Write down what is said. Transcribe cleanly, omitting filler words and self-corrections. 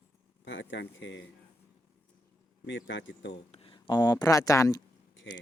พระอาจารย์แค เมตตาจิตโต อ๋อพระอาจารย์ แค